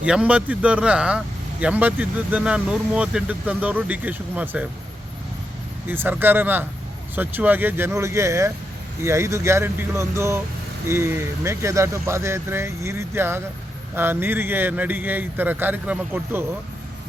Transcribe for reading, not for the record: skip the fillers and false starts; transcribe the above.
80 ಇದ್ದವ್ರನ್ನ 80 ಇದ್ದದ್ದನ್ನು 138ಕ್ಕೆ ತಂದವರು ಡಿ.ಕೆ. ಶಿವಕುಮಾರ್ ಸಾಹೇಬ್. ಈ ಸರ್ಕಾರನ ಸ್ವಚ್ಛವಾಗಿ ಜನಗಳಿಗೆ ಈ 5 ಗ್ಯಾರಂಟಿಗಳೊಂದು, ಈ ಮೇಕೆದಾಟು ಪಾದಯಾತ್ರೆ, ಈ ರೀತಿಯ ನೀರಿಗೆ ನಡಿಗೆ ಈ ಥರ ಕಾರ್ಯಕ್ರಮ ಕೊಟ್ಟು.